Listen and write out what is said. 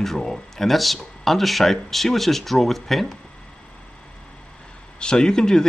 Draw, and that's under shape. See where it says draw with pen? So you can do